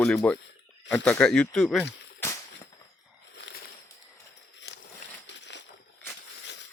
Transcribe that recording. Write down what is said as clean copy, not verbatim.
Boleh buat hantar kat YouTube kan.